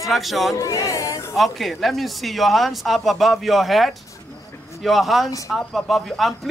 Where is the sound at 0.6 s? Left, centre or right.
Left.